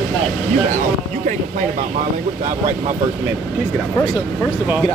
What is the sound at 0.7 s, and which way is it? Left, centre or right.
Speech, right.